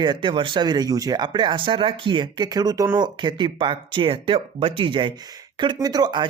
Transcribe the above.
તે વરસાવી રહ્યું છે. આપણે આશા રાખીએ કે ખેડૂતોનો ખેતી પાક છે તે બચી જાય. ખેડૂત મિત્રો, આજે